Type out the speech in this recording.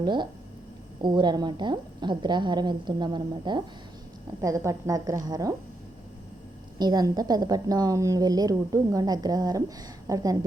ఊరు అనమాట. అగ్రహారం వెళ్తున్నాం అనమాట, పెదపట్న అగ్రహారం. ఇదంతా పెదపట్నం వెళ్ళే రూటు. ఇంకోటి అగ్రహారం అక్కడ.